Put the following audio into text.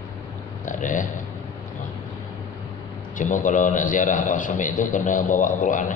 Tak ada ya. Cuma kalau nak ziarah Pak Sumit tu kena bawa Quran.